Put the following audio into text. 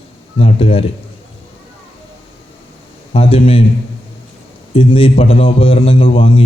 നാട്ടുകാരെ, ആദ്യമേ ഇന്ന് ഈ പഠനോപകരണങ്ങൾ വാങ്ങി.